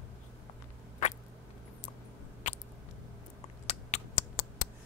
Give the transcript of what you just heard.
(no speech)